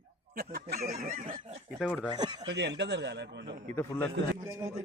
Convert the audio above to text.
ఈత కొడతా. కొంచెం వెనక జరగాలి అటువంటి. ఈత ఫుల్ వస్తుంది.